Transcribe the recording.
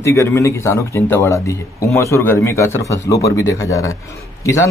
गर्मी ने किसानों की चिंता बढ़ा दी है। उमस और गर्मी का असर फसलों पर भी देखा जा रहा है। किसान।